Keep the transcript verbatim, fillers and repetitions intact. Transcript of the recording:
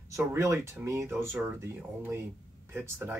So really, to me, those are the only pits that I